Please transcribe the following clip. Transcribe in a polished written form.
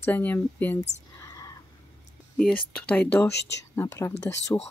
Więc jest tutaj dość naprawdę sucho.